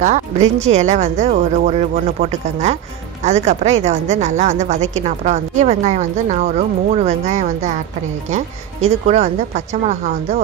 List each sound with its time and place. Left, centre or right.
0.0 s a woman's voice: right
8.8 s a woman's voice: right